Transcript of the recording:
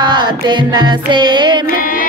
नशे में।